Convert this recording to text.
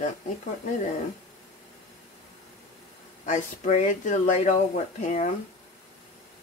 Gently putting it in. I sprayed the ladle with Pam.